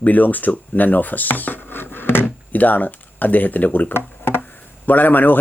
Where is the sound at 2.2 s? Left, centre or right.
Left.